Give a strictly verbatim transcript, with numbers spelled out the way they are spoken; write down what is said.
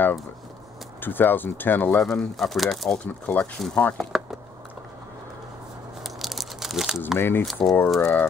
Have two thousand ten eleven Upper Deck Ultimate Collection Hockey. This is mainly for uh,